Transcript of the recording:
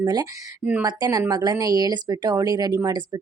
ಮೇಲೆ ಮತ್ತೆ ನನ್ನ ಮಗಳನ್ನು ಏಳಿಸ್ಬಿಟ್ಟು ಅವಳಿಗೆ ರೆಡಿ ಮಾಡಿಸ್ಬಿಟ್ಟು.